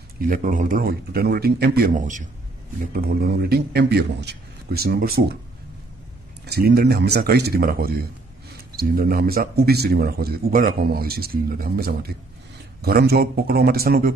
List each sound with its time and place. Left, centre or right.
0.3 s a man's voice: right
6.4 s a man's voice: right